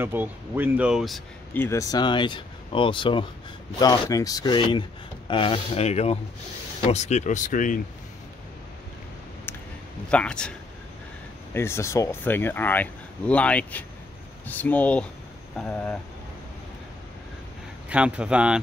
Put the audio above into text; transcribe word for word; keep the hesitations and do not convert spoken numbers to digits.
Windows either side, also darkening screen. Uh, there you go, mosquito screen. That is the sort of thing that I like. Small uh, camper van.